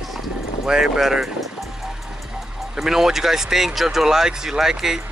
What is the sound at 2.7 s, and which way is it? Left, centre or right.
Speech, centre.